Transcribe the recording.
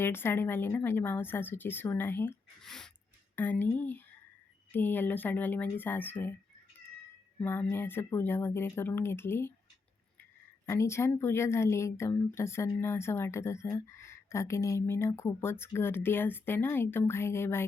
Red साडीवाली ना माझी मावस सासूची सून आहे आणि ती येल्लो साडीवाली माझी सासू आहे. मग आम्ही असं पूजा वगैरे करून घेतली आणि छान पूजा झाली, एकदम प्रसन्न असं वाटत होतं. का की नेहमी ना खूपच गर्दी असते ना, एकदम घाईघाई. बाय.